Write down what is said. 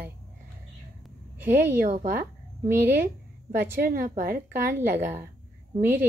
हे यहोवा, मेरे वचनों पर कान लगा, मेरे।